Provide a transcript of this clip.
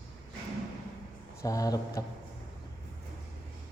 Sa rooftop.